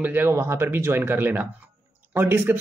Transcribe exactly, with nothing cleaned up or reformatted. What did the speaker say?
मिल जाएगा, वहां पर भी ज्वाइन कर लेना। और डिस्क्रिप्शन।